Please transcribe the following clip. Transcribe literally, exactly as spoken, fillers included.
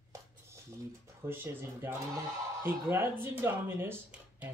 He pushes Indominus. He grabs Indominus.